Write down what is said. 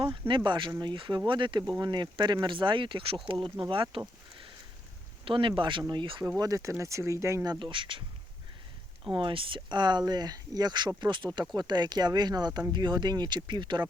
Не бажано їх виводити, бо вони перемерзають, якщо холодновато, то не бажано їх виводити на цілий день на дощ. Ось, але якщо просто тако, так як я вигнала, там 2 години чи півтора.